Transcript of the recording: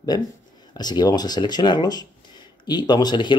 ¿Ven? Así que vamos a seleccionarlos y vamos a elegir.